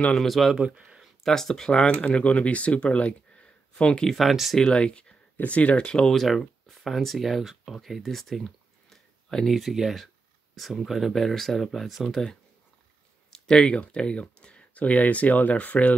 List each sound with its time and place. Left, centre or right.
0.2 s speech: centre
0.6 s speech: right
1.2 s speech: centre
4.1 s speech: centre
4.6 s speech: centre
6.7 s speech: centre
9.5 s speech: centre
13.3 s a sound: centre
13.7 s speech: left